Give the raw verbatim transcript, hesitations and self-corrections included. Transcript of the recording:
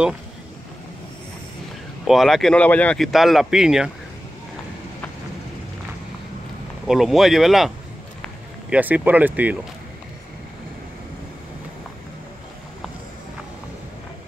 Ojalá que no le vayan a quitar la piña o los muelles, ¿verdad? Y así por el estilo.